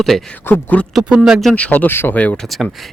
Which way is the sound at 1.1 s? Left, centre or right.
Centre.